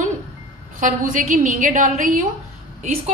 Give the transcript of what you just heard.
खरबूजे की मींगे डाल रही हूँ। इसको।